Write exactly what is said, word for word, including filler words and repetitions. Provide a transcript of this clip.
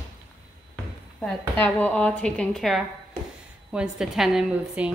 But that will all taken care of once the tenant moves in.